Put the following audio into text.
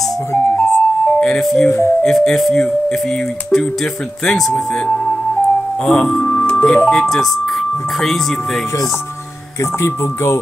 And if you do different things with it, oh, it does crazy things. Because people go.